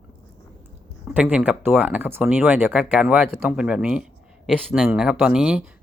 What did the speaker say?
แท่งเทียนกลับตัวนะครับโซนนี้ด้วยเดี๋ยวคาดการณ์ว่าจะต้องเป็นแบบนี้ H1 นะครับ ตอนนี้